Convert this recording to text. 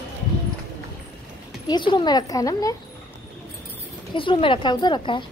इस रूम में रखा है ना हमने, इस रूम में रखा है, उधर रखा है।